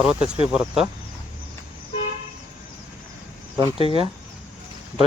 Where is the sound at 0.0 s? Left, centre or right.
Centre.